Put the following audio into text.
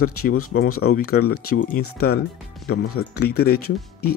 Archivos, vamos a ubicar el archivo install, vamos a clic derecho y